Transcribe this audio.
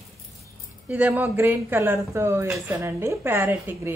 ఇదేమో గ్రీన్ కలర్తో వేసానండి, ప్యారెట్ గ్రీన్.